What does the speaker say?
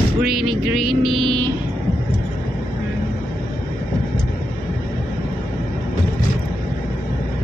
Greeny, greeny.